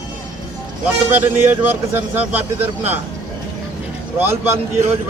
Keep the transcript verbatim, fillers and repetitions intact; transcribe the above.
కొత్తపేట నియోజకవర్గ జనసేన పార్టీ తరఫున రావులపాలెం నుంచి ఈరోజు.